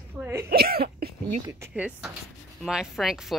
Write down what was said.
Play. You could kiss my Frankfurt.